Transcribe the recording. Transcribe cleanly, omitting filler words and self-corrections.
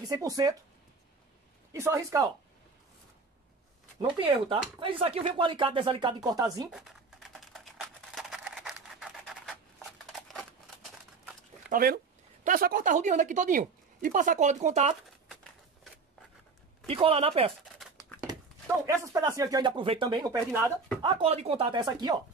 100%. E só arriscar, ó. Não tem erro, tá? Mas isso aqui eu venho com alicate, desse alicate de cortar zinco. Tá vendo? Então é só cortar rodeando aqui todinho. E passar a cola de contato. E colar na peça. Então, essas pedacinhos aqui eu ainda aproveito também, não perde nada. A cola de contato é essa aqui, ó.